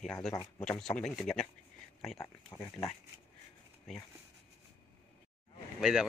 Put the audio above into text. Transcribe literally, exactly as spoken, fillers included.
Thì à, rơi vào một trăm sáu mươi mấy nghìn tiền Việt nhá. Đấy, hiện tại hoặc là tiền đài. Đây nhá. Bây giờ.